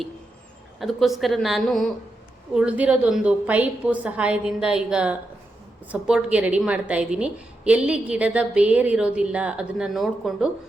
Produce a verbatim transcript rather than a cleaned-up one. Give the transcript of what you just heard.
ಅದಕ್ಕೋಸ್ಕರ ನಾನು ಉಳಿದಿರೋದೊಂದು ಪೈಪು ಸಹಾಯದಿಂದ ಈಗ ಸಪೋರ್ಟ್ಗೆ ರೆಡಿ ಮಾಡ್ತಾ ಇದ್ದೀನಿ. ಎಲ್ಲಿ ಗಿಡದ ಬೇರಿರೋದಿಲ್ಲ ಅದನ್ನು ನೋಡಿಕೊಂಡು.